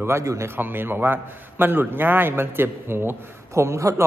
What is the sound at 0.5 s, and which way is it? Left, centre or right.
A man's voice, right.